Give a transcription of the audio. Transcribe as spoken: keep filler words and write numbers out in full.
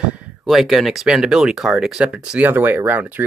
like an expandability card, except it's the other way around. It's